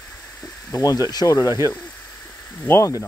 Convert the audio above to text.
The ones that showed it, I hit long enough.